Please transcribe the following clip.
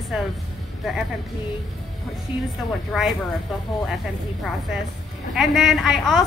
Of the FMP. She was the one driver of the whole FMP process. And then I also